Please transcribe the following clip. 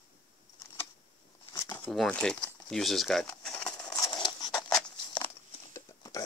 Warranty, user's guide.